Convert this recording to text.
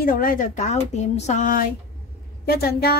呢度咧就搞掂晒，一陣間。